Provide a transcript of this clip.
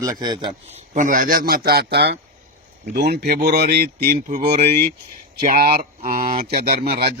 लक्षात यायचा. पण राज्यात मात्र आता 2 फेब्रुवारी, 3 फेब्रुवारी, 4 च्या दरम्यान राज्य.